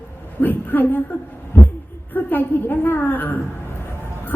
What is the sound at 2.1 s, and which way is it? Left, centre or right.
A woman's voice, left.